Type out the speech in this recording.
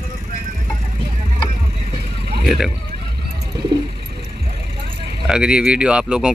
ये देखो, अगर ये वीडियो आप लोगों।